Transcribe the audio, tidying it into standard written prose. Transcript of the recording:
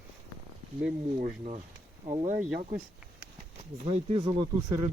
Не можна. Але якось знайти золоту середину.